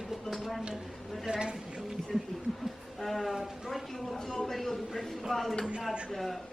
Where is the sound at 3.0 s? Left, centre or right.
Centre.